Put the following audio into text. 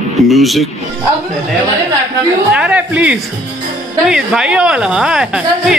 Music. अरे please please भाई वाला, हाँ प्लीज।